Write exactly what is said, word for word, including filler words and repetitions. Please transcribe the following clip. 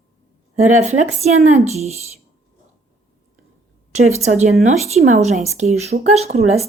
Refleksja na dziś. Czy w codzienności małżeńskiej szukasz Królestwa?